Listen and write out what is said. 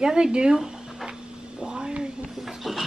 Yeah, they do. Why are you?